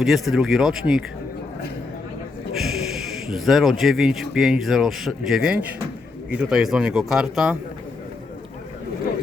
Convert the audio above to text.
22 rocznik 09509 i tutaj jest do niego karta.